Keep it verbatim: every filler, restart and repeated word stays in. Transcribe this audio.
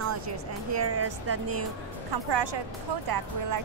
Technologies, and here is the new compression codec we like.